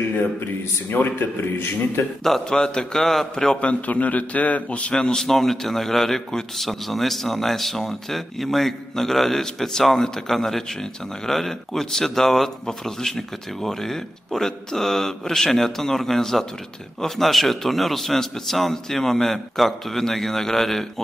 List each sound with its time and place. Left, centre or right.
0.8 s a man's voice: left
2.2 s a man's voice: centre
3.6 s a man's voice: left
4.9 s a man's voice: centre